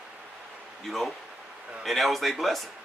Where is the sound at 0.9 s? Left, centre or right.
Centre.